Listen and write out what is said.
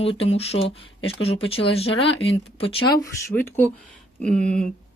Тому що, я ж кажу, почалась жара, він почав швидко.